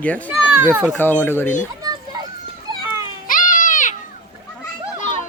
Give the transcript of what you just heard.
ગયા વેફર ખાવા માટે કરીને.